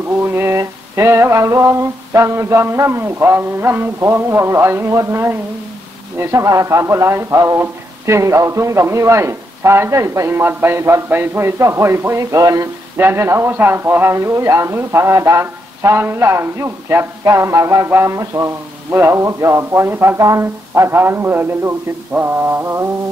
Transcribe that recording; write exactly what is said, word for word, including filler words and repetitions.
กูเนี่ยเทวาหลวงตั้งจอมน้ำของน้ำโขงวงลอยงวดใน สมาคามบลายเผาทิ้งเอาทุ่งกับมีไว้ชายใจไปหมดไปถอดไปถ้วยเจ้าหวยพุยเกินแดนเทนเอาสร้างพอห่างอยู่อย่ามือผาดักชานล่างยุบแคบกามากว่าความโซเมื่อเอาเปียวปล่อยพากันอาคารเมื่อเรียนลูกชิดสอง